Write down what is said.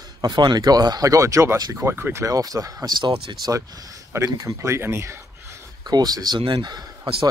I finally got a job actually quite quickly after I started, so I didn't complete any courses, and then I started.